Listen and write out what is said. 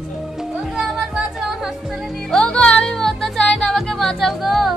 ওগো আমার বাঁচাও, হাসপাতালে নিয়ে। ওগো আমি মরতে চাই না, আমাকে বাঁচাও গো।